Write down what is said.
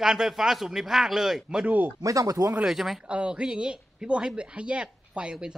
การไฟฟ้าส่วนภูมิภาคเลย มาดูไม่ต้องประท้วงเขาเลยใช่ไหม เออคืออย่างนี้ พี่โบให้แยกไฟออกเป็น